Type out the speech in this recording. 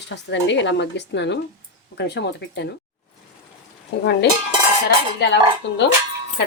వస్తుందండి. ఇలా మగ్గిస్తున్నాను. ఒక నిమిషం మూత పెట్టాను. ఇదిగోండి, చూసారా నీళ్ళు ఎలా ఉడుకుతుందో.